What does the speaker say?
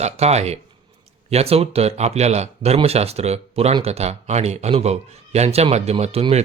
का आहे? याचं उत्तर आपल्याला धर्मशास्त्र, पुराणकथा आणि अनुभव यांच्या माध्यमातून मिळतं.